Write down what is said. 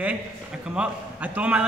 Okay, I come up, I throw my